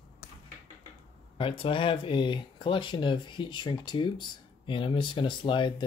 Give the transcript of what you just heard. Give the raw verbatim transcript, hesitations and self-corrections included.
All right, so I have a collection of heat shrink tubes, and I'm just gonna slide the